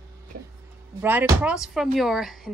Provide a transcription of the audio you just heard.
Okay. Right across from your